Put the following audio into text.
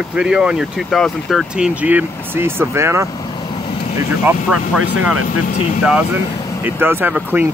Quick video on your 2013 GMC Savana. There's your upfront pricing on it, $15,000. It does have a clean